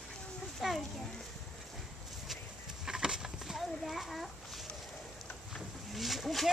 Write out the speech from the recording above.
Let's start again. Cover that up. Oh,